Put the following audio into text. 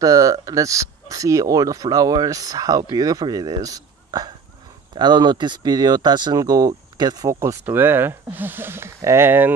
Let's see all the flowers, how beautiful it is. I don't know, this video doesn't get focused well. And